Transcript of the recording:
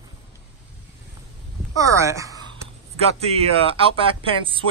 All right, got the Outback pants.